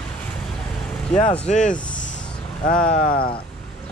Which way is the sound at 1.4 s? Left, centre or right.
Left.